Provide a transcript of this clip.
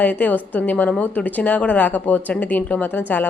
అయితే వస్తుంది. మనము తుడిచినా కూడా రాకపోవచ్చు అండి. దీంట్లో మాత్రం చాలా.